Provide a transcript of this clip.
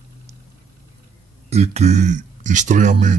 Iki estranhamente.